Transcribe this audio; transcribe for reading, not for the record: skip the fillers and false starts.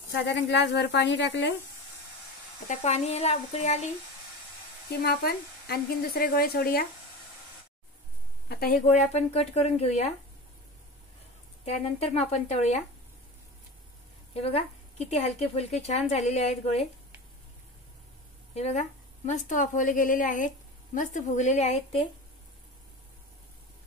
साधारण ग्लासभर पाणी टाकले. आता पाणी याला उकळी आली की मग आपण आणखीन दुसरे गोळे सोडूया. आता हे गोळे आपण कट करून घेऊया, त्यानंतर मग आपण तळूया. हे बघा किती हलके फुलके छान झालेले आहेत गोळे. हे बघा मस्त वाफवले गेलेले आहेत, मस्त फुगलेले आहेत ते.